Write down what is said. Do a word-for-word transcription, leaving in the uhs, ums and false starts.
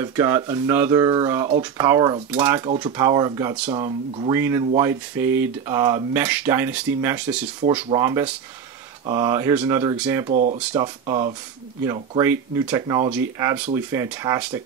I've got another uh, Ultra Power, a black Ultra Power. I've got some green and white fade uh, mesh, Dynasty mesh. This is Force Rhombus. Uh, here's another example of stuff of, you know, great new technology, absolutely fantastic.